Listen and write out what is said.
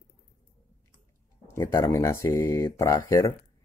Ini terminasi terakhir.